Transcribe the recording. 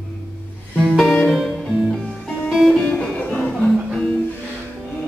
(no speech)